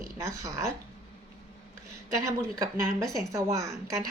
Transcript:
นะคะ การทำบุญเกี่ยวกับน้ำและแสงสว่างการ